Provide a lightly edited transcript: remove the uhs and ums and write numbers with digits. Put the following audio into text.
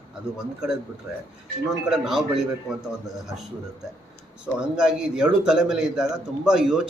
ಅದು ಒಂದು ಕಡೆ ಬಿಟ್ಟರೆ ಇನ್ನೊಂದು ಕಡೆ ನಾವು ಬೆಳಿಬೇಕು ಅಂತ ಒಂದು ಹಸಿವು ಇರುತ್ತೆ. ಸೊ ಹಂಗಾಗಿ ಇದು ಎರಡು ತಲೆ ಮೇಲೆ ಇದ್ದಾಗ ತುಂಬ ಯೋಚನೆ.